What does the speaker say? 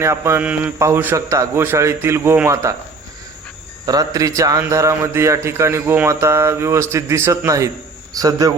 आपण पाहू शकता गोशाळेतील गोमाता. रात्रीच्या अंधारामध्ये या ठिकाणी गोमाता व्यवस्थित दिसत नाहीत. सध्या.